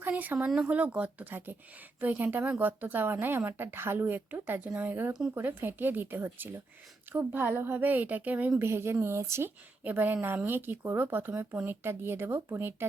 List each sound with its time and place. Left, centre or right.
0.0 s a woman's voice: right
8.6 s speech: right
9.8 s a woman's voice: right